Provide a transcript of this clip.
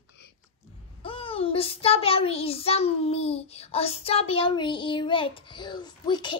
Strawberry is yummy. A strawberry is red. We can.